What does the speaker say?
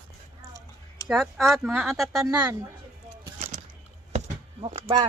Shout out mga atatanan. Mukbang.